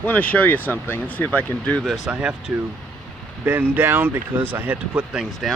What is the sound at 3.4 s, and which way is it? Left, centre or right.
Speech, right.